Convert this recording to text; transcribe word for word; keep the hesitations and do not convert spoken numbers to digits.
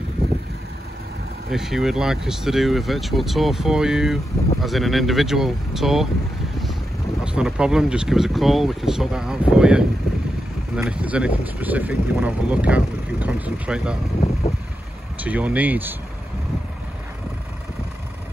If you would like us to do a virtual tour for you, as in an individual tour, that's not a problem. Just give us a call, we can sort that out for you. And then if there's anything specific you want to have a look at, we can concentrate that to your needs.